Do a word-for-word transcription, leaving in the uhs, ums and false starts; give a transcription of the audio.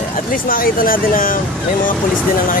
At least makita natin na may mga pulis din na.